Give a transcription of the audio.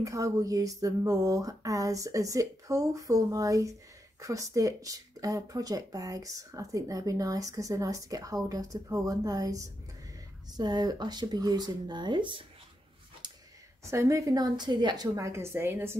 I will use them more as a zip pull for my cross stitch project bags. I think they'll be nice because they're nice to get hold of to pull on those. So I should be using those. So moving on to the actual magazine, there's